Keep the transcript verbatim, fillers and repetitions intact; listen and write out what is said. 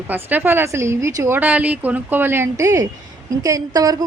First of all అసలు ఇవి చూడాలి, కొనుక్కోవాలి అంటే ఇంకా ఇంతవరకు.